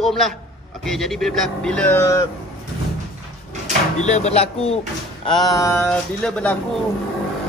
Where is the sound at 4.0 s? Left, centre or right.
Left; by 6.6 s centre.